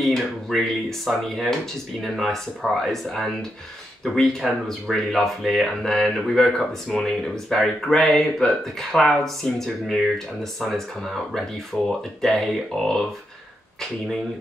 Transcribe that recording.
Been really sunny here, which has been a nice surprise, and the weekend was really lovely. And then we woke up this morning and it was very grey, but the clouds seem to have moved and the sun has come out, ready for a day of cleaning.